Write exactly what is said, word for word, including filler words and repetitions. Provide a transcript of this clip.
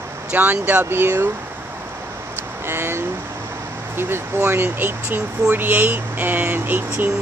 John W. And he was born in eighteen forty-eight and eighteen.